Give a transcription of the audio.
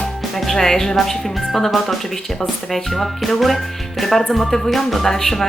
Także jeżeli Wam się filmik spodobał, to oczywiście pozostawiajcie łapki do góry, które bardzo motywują do dalszego